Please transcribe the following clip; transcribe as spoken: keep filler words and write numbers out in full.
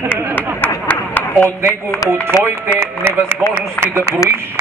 От него, от твоите невъзможности да броиш.